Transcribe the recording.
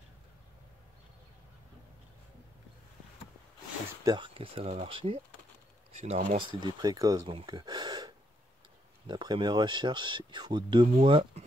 J'espère que ça va marcher. Normalement c'est des précoces, donc d'après mes recherches, il faut 2 mois.